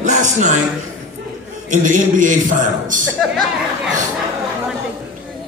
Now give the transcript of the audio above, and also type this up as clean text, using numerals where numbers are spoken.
Last night in the NBA Finals,